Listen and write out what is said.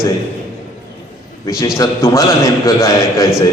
विशेषतः तुम्हाला नेमकं काय ऐकायचंय?